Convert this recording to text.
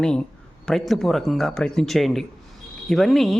ప్రయత్నపూర్వకంగా ప్రయత్నం చేయండి. ఇవన్నీ.